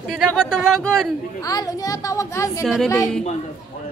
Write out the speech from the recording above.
Di na ko tumagon. Al, unya na tawag Al. Sorry, be.